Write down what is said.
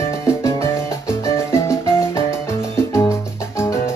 (no speech)